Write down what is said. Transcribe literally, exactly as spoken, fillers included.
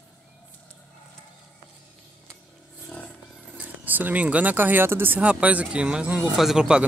Se não me engano é a carreata desse rapaz aqui, mas não vou fazer propaganda.